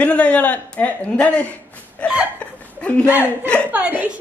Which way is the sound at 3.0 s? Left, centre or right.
Right.